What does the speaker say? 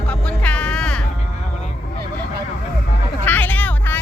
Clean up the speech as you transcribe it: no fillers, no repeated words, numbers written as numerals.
ขอบคุณค่ะ ถ่ายแล้วถ่าย